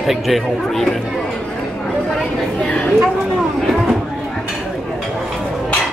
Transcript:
Take Jay home for the evening. I don't know.